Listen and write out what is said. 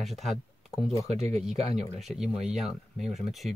但是它工作和这个一个按钮的是一模一样的，没有什么区别。